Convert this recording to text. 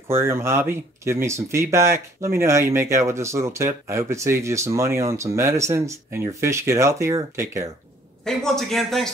Aquarium hobby. Give me some feedback. Let me know how you make out with this little tip. I hope it saves you some money on some medicines and your fish get healthier. Take care. Hey, once again, thanks.